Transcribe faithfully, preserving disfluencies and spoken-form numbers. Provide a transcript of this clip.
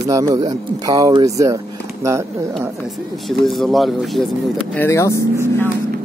Not move, and power is there. Not uh, she loses a lot of it when she doesn't move that. Anything else? No.